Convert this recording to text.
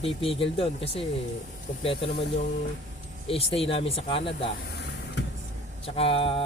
Pipigil doon kasi kompleto naman yung stay namin sa Canada. Tsaka